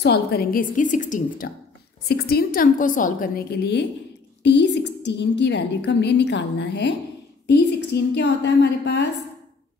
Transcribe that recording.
Solve करेंगे इसकी 16th term. 16th term को सॉल्व करने के लिए T16 की वैल्यू को हमने निकालना है। T16 क्या होता है हमारे पास?